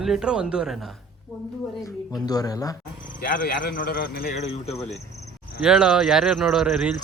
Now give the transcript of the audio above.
Litre ಒಂದೂವರೆನಾ? 1.5 litre. 1.5 ಅಲ್ಲ? ಯಾರು ಯಾರು ನೋಡೋರು ಅವ್ರನ್ನೆಲ್ಲ ಹೇಳು ಯೂಟ್ಯೂಬಲ್ಲಿ. ಹೇಳೋ, ಯಾರ್ಯಾರು ನೋಡೋರೆ ರೀಲ್ಸ್.